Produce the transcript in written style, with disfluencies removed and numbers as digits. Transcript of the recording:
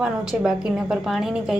છે, બાકી નકર પાણીની કંઈ.